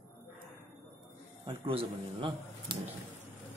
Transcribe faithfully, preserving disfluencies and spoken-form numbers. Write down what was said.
अलिक क्लोजअप भन्नु ल।